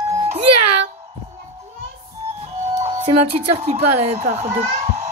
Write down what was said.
Yeah. C'est ma petite soeur qui parle, elle parle de.